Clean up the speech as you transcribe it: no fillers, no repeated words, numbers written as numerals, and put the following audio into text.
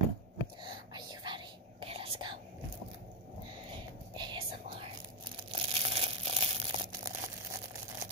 Are you ready? Okay, let's go. ASMR.